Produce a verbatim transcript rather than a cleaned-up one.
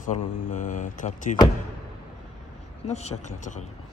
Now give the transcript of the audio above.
الكابتيفا نفس شكله تقريبا.